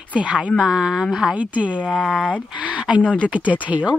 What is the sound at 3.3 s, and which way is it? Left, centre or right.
Speech, right.